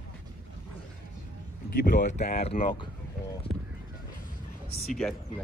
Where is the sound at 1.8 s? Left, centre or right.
Left.